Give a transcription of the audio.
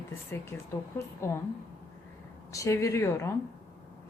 8, 9, 10. Çeviriyorum.